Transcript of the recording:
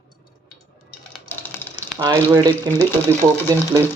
Oil వేడెక్కింది, కొద్ది పోపు దినుసులు.